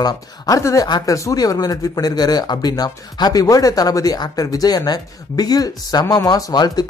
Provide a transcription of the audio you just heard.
அடுத்தது ஆக்டர் சூர்யா அவர்கள் என்ன ட்வீட் பண்ணிருக்காரு அப்படின்னா, happy birthday Thalapathy actor Vijay அண்ணன், பிகில் செம்ம மாஸ் வாழ்த்துக்கள்.